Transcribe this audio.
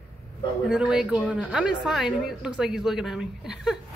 A little iguana. I'm his sign, and he looks like he's looking at me.